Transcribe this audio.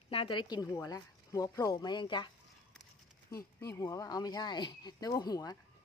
น่าจะได้กินหัวแล้ว หัวโผล่มายังจ๊ะ นี่หัวว่าเอาไม่ใช่ นึกว่าหัว